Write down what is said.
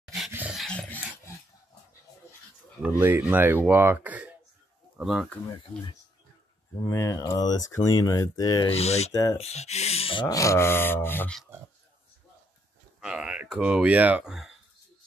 The late night walk. Hold on, come here, come here. Come here. Oh, that's clean right there. You like that? Ah. All right, cool. We out.